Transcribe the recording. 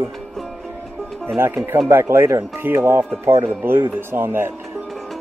And I can come back later and peel off the part of the blue that's on that.